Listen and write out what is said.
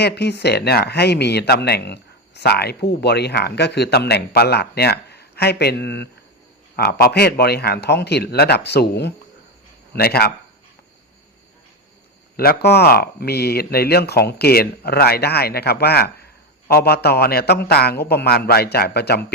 พิเศษเนี่ยให้มีตำแหน่งสายผู้บริหารก็คือตำแหน่งปลัดเนี่ยให้เป็น ประเภทบริหารท้องถิ่นระดับสูง นะครับ แล้วก็มีในเรื่องของเกณฑ์รายได้นะครับว่า อบตเนี่ยต้องตางบประมาณรายจ่ายประจำ